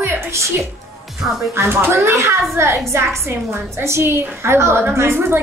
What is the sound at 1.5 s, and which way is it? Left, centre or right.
A woman's voice, right.